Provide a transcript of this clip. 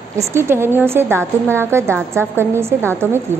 इसकी टहनियों से दातुन बनाकर दांत साफ करने से दांतों में कीड़ा।